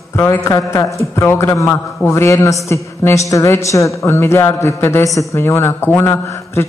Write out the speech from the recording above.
Projekata i programa u vrijednosti nešto većoj od milijardu i 50 milijuna kuna, pri